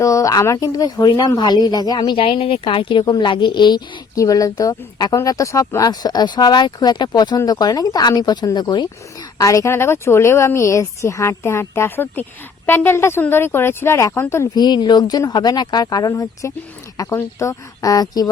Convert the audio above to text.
তো আমার কিন্তু বেশ হরিনাম ভালোই লাগে। আমি জানি না যে কার কীরকম লাগে, এই কী বলতো, এখনকার তো সবাই খুব একটা পছন্দ করে না, কিন্তু আমি পছন্দ করি। আর এখানে দেখো চলেও আমি এসেছি হাঁটতে হাঁটতে। আর সত্যি প্যান্ডেলটা সুন্দরই করেছিল। আর এখন তো ভিড় লোকজন হবে না, কারণ হচ্ছে এখন তো কি।